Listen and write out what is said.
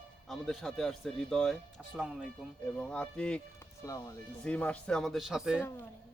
আমাদের সাথে আসছে হৃদয়। আসসালামু আলাইকুম। এবং আতিক। আসসালামু আলাইকুম। জিম আসছে আমাদের সাথে।